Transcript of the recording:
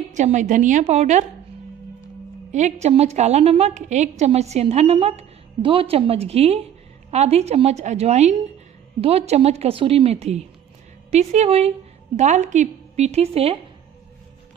1 चम्मच धनिया पाउडर, 1 चम्मच काला नमक, 1 चम्मच सेंधा नमक, 2 चम्मच घी, आधी चम्मच अजवाइन, 2 चम्मच कसूरी मेथी। पीसी हुई दाल की पीठी से।